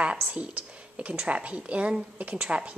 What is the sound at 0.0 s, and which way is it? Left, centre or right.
A woman's voice, right.